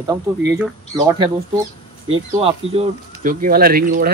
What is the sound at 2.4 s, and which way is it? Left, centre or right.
Speech, centre.